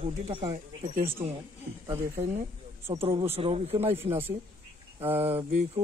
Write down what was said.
कौटि थाखा पेकेज दङ। दा बेखायनो 17 बोसोराव बेखौ नायफिनासै बेखौ।